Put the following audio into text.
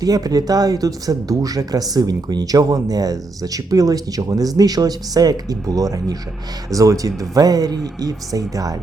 Я прилітаю, і тут все дуже красивенько, нічого не зачепилось, нічого не знищилось, все як і було раніше. Золоті двері і все ідеально.